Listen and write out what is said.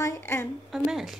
I am a mess.